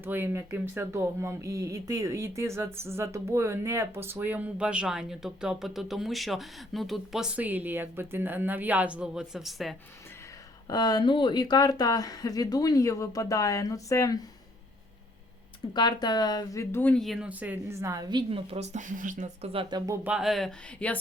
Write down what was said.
Твоїм якимось догмам і йти за тобою не по своєму бажанню, тобто, а тому що, ну, тут по силі, якби ти нав'язливо це все. Ну, і карта відуньї випадає, ну, це карта відуньї, ну, це, не знаю, відьми просто можна сказати, або.